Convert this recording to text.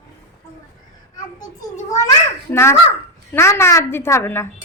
না না না, আর দিতে হবে না।